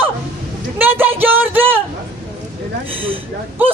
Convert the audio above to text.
ne de gördü. Bu